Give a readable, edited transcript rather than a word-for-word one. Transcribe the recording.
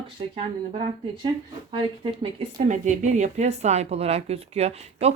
Akışa kendini bıraktığı için hareket etmek istemediği bir yapıya sahip olarak gözüküyor. Yok.